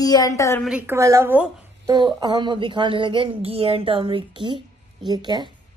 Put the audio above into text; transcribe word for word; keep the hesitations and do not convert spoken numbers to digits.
Ghee and turmeric वाला वो, तो हम अभी खाने लगे घी एंड टर्मरिक की। ये क्या है?